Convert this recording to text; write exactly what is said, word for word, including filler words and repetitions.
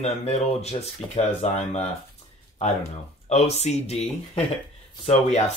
The middle just because I'm, uh, I don't know, O C D. So we have